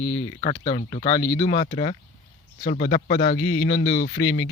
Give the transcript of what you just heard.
ಕಟ್ತಾ ಉಂಟು. ಖಾಲಿ ಇದು ಮಾತ್ರ ಸ್ವಲ್ಪ ದಪ್ಪದಾಗಿ ಇನ್ನೊಂದು ಫ್ರೇಮಿಗೆ.